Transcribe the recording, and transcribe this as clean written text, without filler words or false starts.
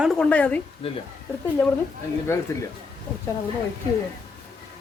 അങ്ങോട്ട് കൊണ്ടുപോയാ മതി. ഇല്ല. എടുത്തില്ല ഇവിടുന്ന്. ഇല്ല. കുറച്ചാണ് ഇവിടുന്ന് ഒഴുക്കി.